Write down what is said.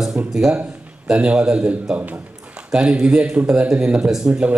మనస్ఫూర్తిగా ధన్యవాదాలు తెలుపుతా ఉన్నా. కానీ విధి ఎట్లుంటుందంటే నిన్న ప్రెస్ మీట్లో కూడా.